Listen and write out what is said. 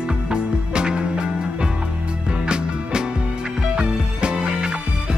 (no speech)